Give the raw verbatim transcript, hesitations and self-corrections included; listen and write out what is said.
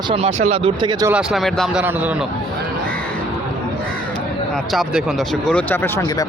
মার্শাল্লাহ, দূর থেকে চলে আসলাম এর দাম জানানোর জন্য। আহ, চাপ দেখুন দর্শক, গরুর চাপের সঙ্গে।